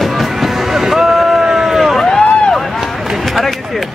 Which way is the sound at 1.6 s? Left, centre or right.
Centre.